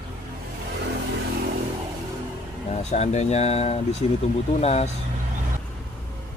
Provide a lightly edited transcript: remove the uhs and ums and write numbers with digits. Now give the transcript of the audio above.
Nah, seandainya di sini tumbuh tunas,